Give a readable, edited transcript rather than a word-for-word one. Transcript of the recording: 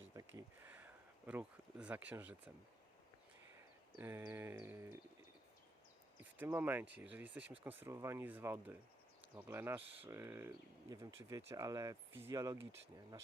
Taki ruch za księżycem. I w tym momencie, jeżeli jesteśmy skonstruowani z wody, w ogóle nasz, nie wiem, czy wiecie, ale fizjologicznie nasze